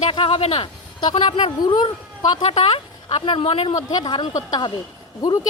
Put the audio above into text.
দেখা হবে না, তখন আপনার গুরুর কথাটা আপনার মনের মধ্যে ধারণ করতে হবে। গুরুকে।